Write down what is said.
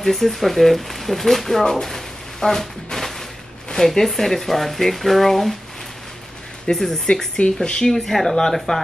This is for the big girl. Okay, this set is for our big girl. This is a 6T because she had a lot of